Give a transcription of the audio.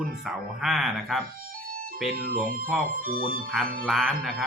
รุ่นเสาห้านะครับ เป็นหลวงพ่อคูณพันล้านนะครับ